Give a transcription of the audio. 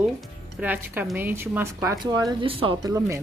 Praticamente umas 4 horas de sol, pelo menos.